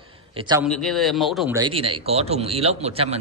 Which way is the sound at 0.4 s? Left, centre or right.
Centre.